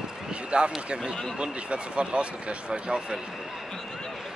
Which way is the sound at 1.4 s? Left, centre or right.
Right.